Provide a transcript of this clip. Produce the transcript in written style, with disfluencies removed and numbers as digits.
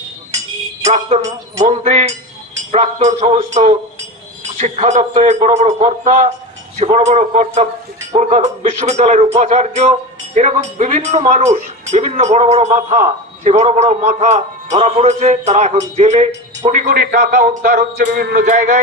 প্রাক্তন মন্ত্রী, প্রাক্তন সমস্ত শিক্ষা দপ্তরের বড় বড় কর্তা, সে বড় বড় কর্তা, কলকাতা বিশ্ববিদ্যালয়ের উপাচার্য, এরকম বিভিন্ন মানুষ, বিভিন্ন বড় বড় মাথা, সে বড় বড় মাথা ধরা পড়েছে, তারা এখন জেলে। কোটি কোটি টাকা উদ্ধার হচ্ছে বিভিন্ন জায়গায়।